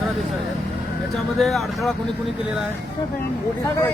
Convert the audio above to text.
दिवस आहे. याच्यामध्ये अडथळा कोणी कोणी केलेला आहे?